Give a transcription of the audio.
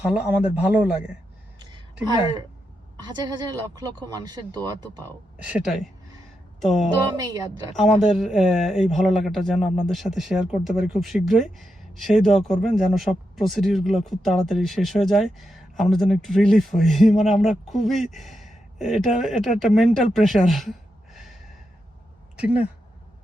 ভালো, আমাদের ভালো লাগে, ঠিক না? আর হাজার হাজার লক্ষ লক্ষ মানুষের দোয়া তো পাও। সেটাই তো। দোয়া মে ইয়াদ রাখনা। আমাদের এই ভালো লাগাটা যেন আপনাদের সাথে শেয়ার করতে পারি খুব শীঘ্রই, সেই দোয়া করবেন যেন সব প্রসিডিউরগুলো খুব তাড়াতাড়ি শেষ হয়ে যায়, আমরা যেন একটু রিলিফ হই। মানে আমরা খুবই এটা এটা একটা মেন্টাল প্রেশার, ঠিক না?